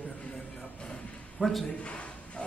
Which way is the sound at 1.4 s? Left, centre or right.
Centre.